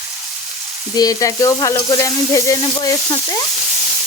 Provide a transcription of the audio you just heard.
দিয়ে এটাকেও ভালো করে আমি ভেজে নেব এর সাথে।